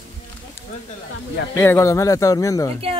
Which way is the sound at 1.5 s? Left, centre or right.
Centre.